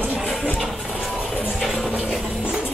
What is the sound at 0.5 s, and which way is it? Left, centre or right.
Music, centre.